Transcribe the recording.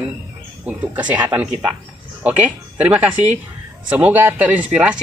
Untuk kesehatan kita. Oke, terima kasih. Semoga terinspirasi.